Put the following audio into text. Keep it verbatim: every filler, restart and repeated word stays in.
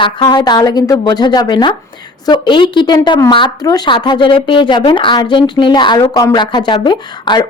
রাখা হয় তাহলে কিন্তু বোঝা যাবে না। সো এই কিটেনটা মাত্র সাত হাজারে পেয়ে যাবেন, আর্জেন্ট নিলে আরও কম রাখা যাবে। আর।